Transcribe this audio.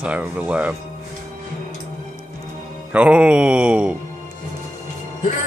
Time of a laugh. Oh!